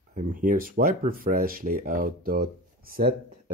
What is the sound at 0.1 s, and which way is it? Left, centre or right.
Speech, right.